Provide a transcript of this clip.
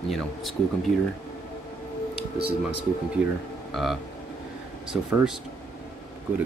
You know, school computer. This is my school computer. So first, go to